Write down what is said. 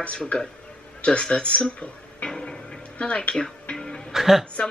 We're good. Just that simple. I like you.